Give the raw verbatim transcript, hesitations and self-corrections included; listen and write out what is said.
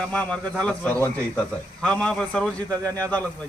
महामार्ग झालाच पाहिजे. सर्वांच्या हिताचा आहे. हा महामार्ग सर्वांच्या हिताचा आणि हा झालाच पाहिजे.